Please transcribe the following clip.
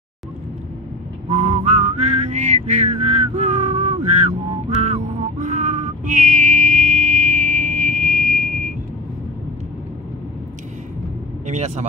皆様。